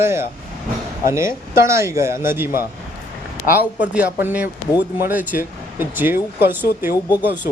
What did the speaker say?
રહ્યા અને તણાઈ ગયા નદીમાં. આ ઉપરથી આપણને બોધ મળે છે કે જેવું કરશો તેવું ભોગવશો.